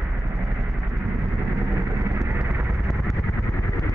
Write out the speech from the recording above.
(no speech)